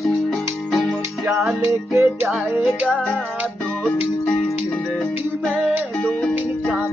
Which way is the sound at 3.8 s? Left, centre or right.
Centre.